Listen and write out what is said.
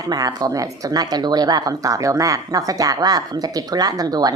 มาหาผมเนี่ยส่วนมากจะรู้เลยว่าผมตอบเร็วมาก นอกจากว่าผมจะติดธุระด่วนๆ